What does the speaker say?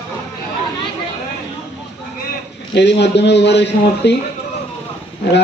এরই মাধ্যমে ওভারের সমাপ্তি।